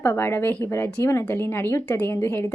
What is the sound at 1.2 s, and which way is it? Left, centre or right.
Speech, left.